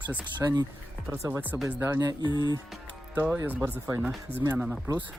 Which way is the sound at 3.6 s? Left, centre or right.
Right.